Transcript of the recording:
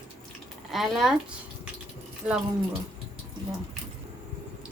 এলাচ, লবঙ্গ।